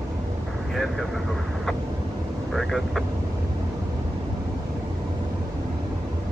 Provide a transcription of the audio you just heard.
Yes, Captain, copy. Very good.